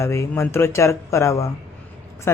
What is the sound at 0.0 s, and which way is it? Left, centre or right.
Speech, centre.